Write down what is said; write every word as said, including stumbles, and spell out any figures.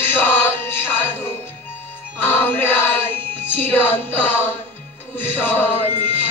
কুশল সাধক, আমরাই চিরন্তন কুশল।